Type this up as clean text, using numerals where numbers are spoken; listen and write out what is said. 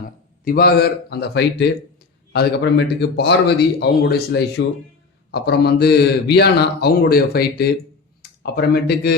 திவாகர் அந்த ஃபைட்டு, அதுக்கப்புறமேட்டுக்கு பார்வதி அவங்களுடைய சில இஷ்யூ, அப்புறம் வந்து வியானா அவங்களுடைய ஃபைட்டு, அப்புறமேட்டுக்கு.